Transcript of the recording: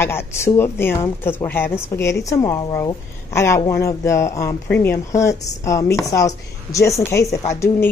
I got two of them because we're having spaghetti tomorrow. I got one of the Premium Hunt's meat sauce just in case if I do need.